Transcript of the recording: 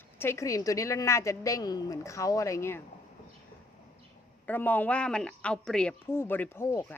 ใช้ครีมตัวนี้แล้วน่าจะเด้งเหมือนเขาอะไรเงี้ย เรามองว่ามันเอาเปรียบผู้บริโภคอะ